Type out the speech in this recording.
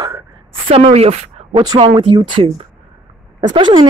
Summary of what's wrong with YouTube, especially in